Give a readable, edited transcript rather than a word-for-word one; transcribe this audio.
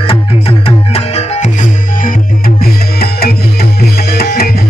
(no speech)